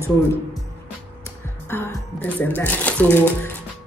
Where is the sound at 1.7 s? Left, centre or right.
Centre.